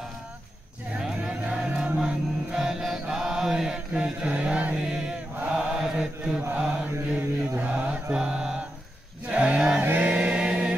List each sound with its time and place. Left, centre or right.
1.5 s chant: centre
6.5 s mantra: centre
9.3 s a sound: centre
9.8 s chant: right